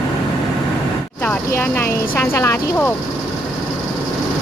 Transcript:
จอดเทียบในชานชาลาที่ 6